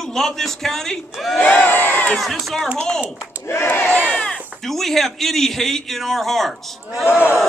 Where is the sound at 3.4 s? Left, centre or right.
Left.